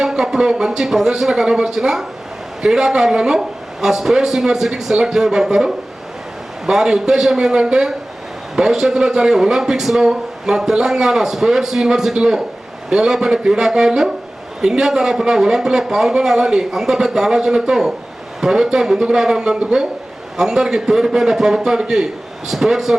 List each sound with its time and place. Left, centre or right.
0.0 s a man's voice: centre